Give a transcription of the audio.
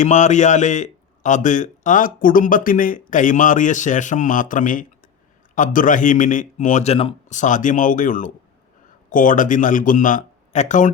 കൈമാറിയാലേ അത് ആ കുടുംബത്തിന് കൈമാറിയ ശേഷം മാത്രമേ അബ്ദുറഹീമിന് മോചനം സാധ്യമാവുകയുള്ളൂ. കോടതി നൽകുന്ന അക്കൗണ്ട്.